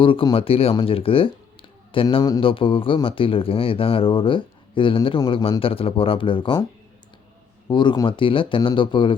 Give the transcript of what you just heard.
ஊருக்கு மத்தியில் அமைஞ்சிருக்குது. தென்னந்தோப்புக்கு மத்தியில் இருக்குங்க. இதுதாங்க ரோடு. இதில் இருந்துட்டு உங்களுக்கு மண் தரத்தில் போகிறாப்புல இருக்கும். ஊருக்கு மத்தியில் தென்னந்தோப்புகளுக்கு.